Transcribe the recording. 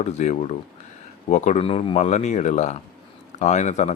దేవుడు. ఒకడును మల్లని ఎడల ఆయన తన.